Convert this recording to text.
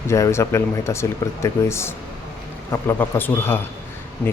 ज्यावेळेस आपल्याला माहीत असेल, प्रत्येक वेळेस आपला बकासूर हा.